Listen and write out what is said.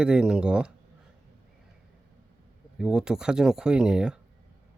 되어 있는 거, 요것도 카지노 코인이에요.